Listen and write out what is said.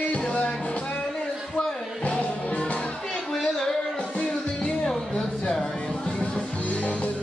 Like the finest wine. Stick with her until the end of time. She's a sweet little